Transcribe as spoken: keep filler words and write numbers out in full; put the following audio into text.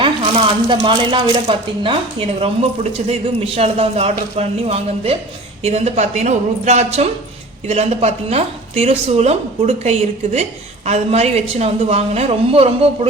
ஆனால் அந்த மாலையெல்லாம் விட பார்த்தீங்கன்னா எனக்கு ரொம்ப பிடிச்சது இது. மிஷால தான் வந்து ஆர்டர் பண்ணி வாங்குனது. இது வந்து பார்த்தீங்கன்னா ஒரு ருத்ராட்சம். இதில் வந்து பார்த்தீங்கன்னா திரிசூலம், உடுக்கை இருக்குது. அது மாதிரி வச்சு நான் வந்து வாங்கினேன். ரொம்ப ரொம்ப பிடி.